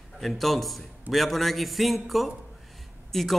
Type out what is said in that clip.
Entonces, voy a poner aquí 5 y